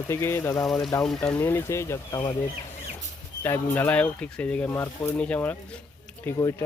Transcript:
থেকে দাদা আমাদের ডাউনটা নিয়ে নিয়েছে, যাতে আমাদের টাইপিং ঢালাই হোক, ঠিক সেই জায়গায় মার্ক করে নিয়েছে আমরা। ঠিক ওইটা।